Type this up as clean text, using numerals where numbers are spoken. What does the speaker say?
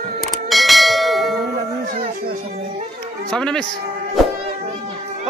Sabina miss.